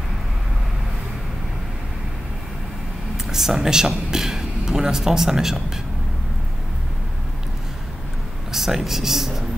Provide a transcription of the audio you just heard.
Ça m'échappe. Pour l'instant, ça m'échappe. Ça existe.